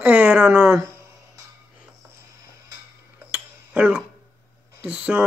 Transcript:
Erano.